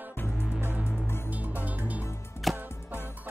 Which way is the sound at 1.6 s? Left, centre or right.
Right.